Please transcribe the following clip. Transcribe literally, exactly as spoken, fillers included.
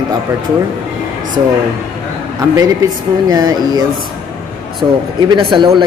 Aperture. So, ang benefits po niya is, so even sa low light.